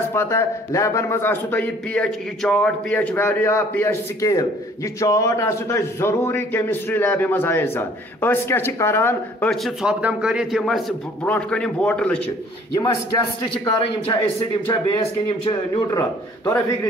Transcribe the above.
پتہ لیبن منٛز آسِوٕ تۄہہِ یہِ pH، یہِ chart, pH value یا pH scale, یہِ چارٹ آسِوٕ تۄہہِ ضروٗری کیمِسٹری لیبہِ منٛز آیزان۔ أسۍ کیٛاہ چھِ کران؟ أسۍ چھِ ژھۄپہٕ دم کٔرِتھ یِم اَسہِ برونٛٹھ کَنہِ یِم بوٹلہٕ چھِ، یِم اَسہِ ٹیسٹ چھِ کرٕنۍ، یِم چھا ایسڈ، یِم چھا بیس کِنہٕ یِم چھِ نیوٗٹرل، تورا فِکرِ۔